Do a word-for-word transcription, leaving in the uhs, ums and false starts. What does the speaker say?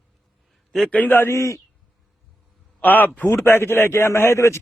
تے کہندا جی آ فوڈ پیکج لے کے آ۔ میں کہیا ایہدے وچ۔